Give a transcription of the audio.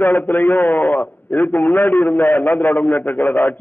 காலத்திலையும் இதுக்கு முன்னாடி இருந்த அண்ணா திராவிட முன்னேற்ற கழக ஆட்சி.